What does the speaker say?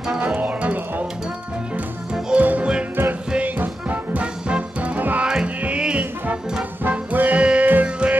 All alone. Oh, when the saints march in, well.